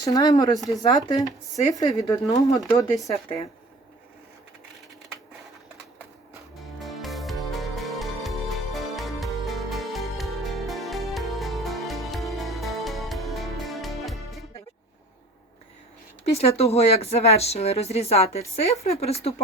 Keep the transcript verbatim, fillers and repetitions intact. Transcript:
Починаємо розрізати цифри від одного до десяти. Після того, як завершили розрізати цифри, приступаємо.